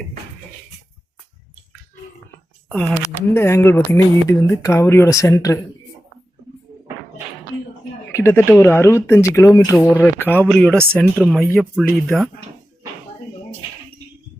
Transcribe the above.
இந்த ஆங்கிள் பார்த்திங்கன்னா இது வந்து காவிரியோட சென்ட்ரு. கிட்டத்தட்ட ஒரு 65 கிலோமீட்டர் ஓடுற காவிரியோட சென்ட்ரு மையப்புள்ளி தான்.